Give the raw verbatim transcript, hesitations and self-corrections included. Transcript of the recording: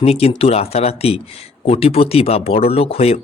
কিন্তু রাতারাতি কোটিপতি বা বড়লোক হয়ে।